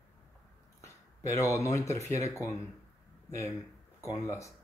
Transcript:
Pero no interfiere con las.